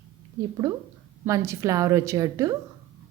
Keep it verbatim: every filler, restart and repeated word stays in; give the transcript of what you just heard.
ఇప్పుడు మంచి ఫ్లేవర్ వచ్చేటట్టు.